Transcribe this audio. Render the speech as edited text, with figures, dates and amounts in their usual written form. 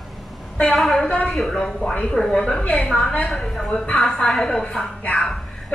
有好多條路軌嘅喎，咁夜晚咧佢哋就會泊晒喺度瞓覺。